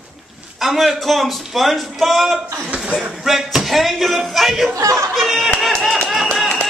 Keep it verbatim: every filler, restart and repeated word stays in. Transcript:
I'm gonna call him SpongeBob Rectangular. Are you fucking?